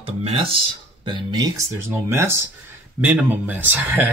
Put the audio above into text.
The mess that it makes, there's no mess, minimum mess.